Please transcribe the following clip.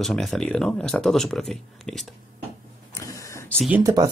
Eso me ha salido, ¿no? Ya está todo súper ok. Listo. Siguiente paso.